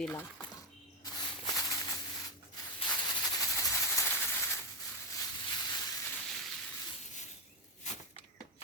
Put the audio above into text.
দিলাম।